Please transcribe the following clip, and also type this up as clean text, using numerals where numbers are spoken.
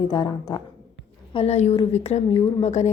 ಇದ್ದಾರಾ ಅಂತ. ಅಲ್ಲ, ಇವರು ವಿಕ್ರಮ್ ಇವ್ರ ಮಗನೇ.